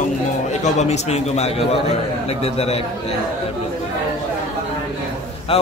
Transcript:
Mo, ikaw ba mismo yung gumagawa or nagde-direct and everything?